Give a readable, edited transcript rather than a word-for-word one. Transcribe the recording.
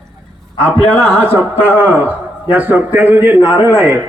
आपल्याला हा सप्ताह, या सप्त्याचं जे नारळ आहे.